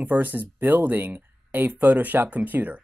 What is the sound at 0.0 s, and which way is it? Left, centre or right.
Speech, right.